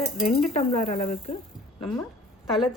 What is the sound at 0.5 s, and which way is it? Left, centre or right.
Speech, left.